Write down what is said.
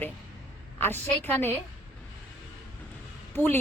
আর সেইখানে পুলিশ।